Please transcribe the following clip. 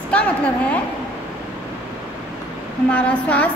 इसका मतलब है हमारा श्वास।